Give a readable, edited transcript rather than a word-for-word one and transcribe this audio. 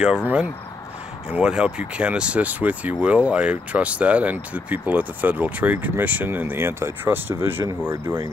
Government, and what help you can assist with, you will. I trust that, and to the people at the Federal Trade Commission and the Antitrust Division who are doing